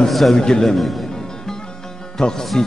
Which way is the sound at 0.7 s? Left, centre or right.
Centre.